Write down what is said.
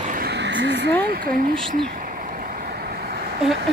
Дизайн, конечно,